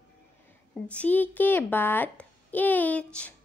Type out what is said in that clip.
जी के बाद H।